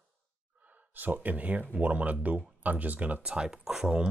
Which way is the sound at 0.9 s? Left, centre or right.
Right.